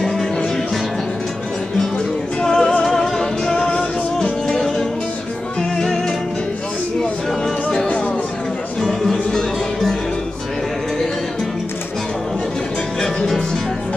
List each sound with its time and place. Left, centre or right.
2.4 s music: centre
9.1 s music: centre
13.0 s music: centre